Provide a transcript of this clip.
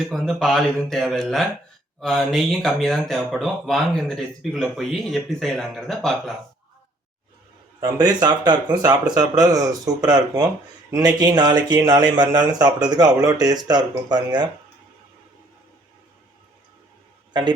இதுக்கு வந்து பால் எதுவும் தேவையில்லை, நெய்யும் கம்மியாக தான் தேவைப்படும். வாங்க இந்த ரெசிபிக்குள்ளே போய் எப்படி செய்யலாங்கிறத பார்க்கலாம். ரொம்பவே சாஃப்டாக இருக்கும், சாப்பிட சாப்பிட சூப்பராக இருக்கும். இன்னைக்கு நாளைக்கு நாளை மறுநாள்னு சாப்பிட்றதுக்கு அவ்வளோ டேஸ்ட்டாக இருக்கும் பாருங்கள். கண்டிப்பாக.